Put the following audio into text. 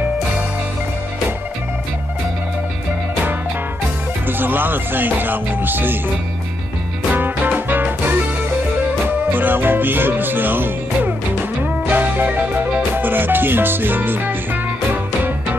There's a lot of things I want to say, but I won't be able to say all. But I can say a little bit.